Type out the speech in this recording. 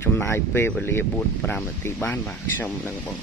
ចំណាយពេលវេលា 4-5 នាទីបានបាទខ្ញុំនឹងបង្